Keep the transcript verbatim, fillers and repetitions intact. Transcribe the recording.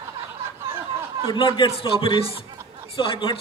Could not get strawberries, so I got.